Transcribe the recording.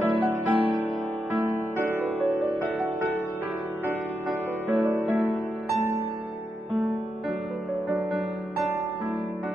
(no speech)